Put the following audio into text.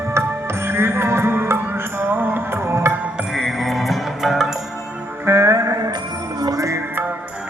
সে মধুর স্বপ্ন ভেঙো না কেন দূরে।